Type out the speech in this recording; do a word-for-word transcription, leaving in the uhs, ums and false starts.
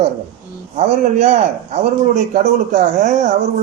அவர்கள் யார்? அவர்களுடைய கடவுளுக்காக அவர்கள்.